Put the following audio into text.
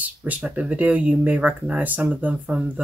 Respective video, you may recognize some of them from the